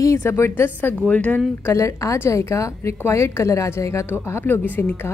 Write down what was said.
ही ज़बरदस्त सा golden colour आ जाएगा, रिक्वायर्ड कलर आ जाएगा, तो आप लोग इसे निकाल।